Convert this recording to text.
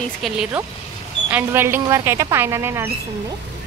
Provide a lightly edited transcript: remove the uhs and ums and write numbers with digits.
తీసుకెళ్ళిర్రు. And welding work అయితే పైననే నడుస్తుంది.